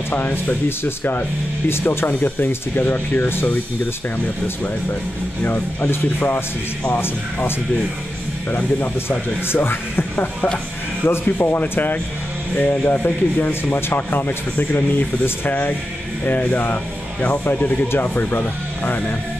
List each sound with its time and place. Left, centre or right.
0.1 s speech: left
5.4 s speech: left
9.5 s speech: left
11.4 s speech: left
12.5 s speech: left
14.6 s speech: left
15.2 s speech: left
17.5 s speech: left